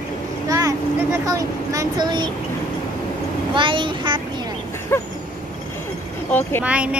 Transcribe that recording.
Yes, physically, mentally, finding happiness. Okay. My